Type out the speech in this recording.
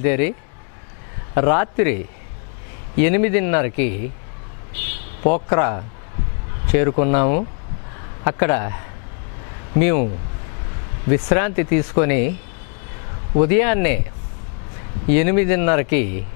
బయలుదేరి రాత్రి 8:30కి పోఖ్రా చేరుకున్నాము. అక్కడ మేము విశ్రాంతి తీసుకొని ఉదయాన్నే 8:30కి.